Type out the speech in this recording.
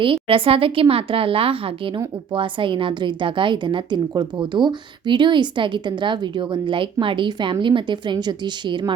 ಪ್ರಸಾದಕ್ಕೆ ಮಾತ್ರ ಅಲ್ಲ, ಹಾಗೇನು ಉಪವಾಸ ಏನಾದರೂ ಇದ್ದಾಗ ಇದನ್ನು ತಿನ್ಕೊಳ್ಬಹುದು. ವಿಡಿಯೋ ಇಷ್ಟ ಆಗಿತ್ತಂದ್ರೆ ವಿಡಿಯೋಗೊಂದು ಲೈಕ್ ಮಾಡಿ, ಫ್ಯಾಮ್ಲಿ ಮತ್ತು ಫ್ರೆಂಡ್ಸ್ ಜೊತೆ ಶೇರ್.